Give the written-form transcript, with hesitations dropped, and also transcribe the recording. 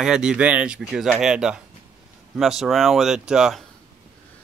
I had the advantage because I had to mess around with it.